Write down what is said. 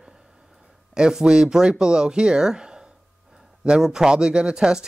If we break below here, then we're probably going to test